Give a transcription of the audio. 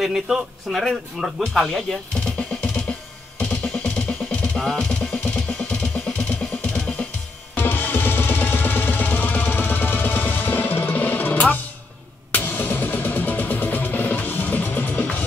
Itu sebenarnya menurut gue sekali aja. Up.